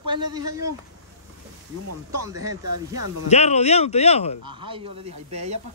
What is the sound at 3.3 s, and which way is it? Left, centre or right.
Speech, centre.